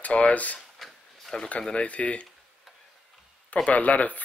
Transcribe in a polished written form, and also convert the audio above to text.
Tyres. Have a look underneath here. Proper ladder.